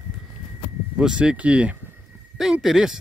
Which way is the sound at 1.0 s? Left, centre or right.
Centre.